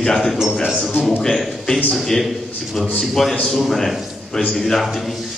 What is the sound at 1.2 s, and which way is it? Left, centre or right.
Speech, centre.